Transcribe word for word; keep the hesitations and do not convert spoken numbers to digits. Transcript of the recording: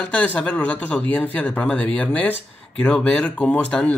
Falta de saber los datos de audiencia del programa de viernes, quiero ver cómo están.